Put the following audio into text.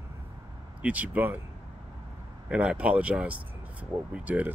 Ichiban. And I apologize for what we did.